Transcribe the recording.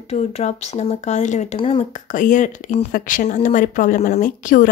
2 drops நம்ம காதில் விட்டோம்னா நமக்கு இயர் இன்ஃபெக்ஷன் அந்த மாதிரி ப்ராப்ளம் எல்லாமே க்யூர்.